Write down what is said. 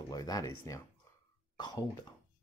Although that is now colder.